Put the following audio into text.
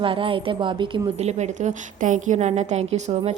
స్వర అయితే బాబీకి ముద్దులు పెడుతూ thank you నాన్న, thank you so much.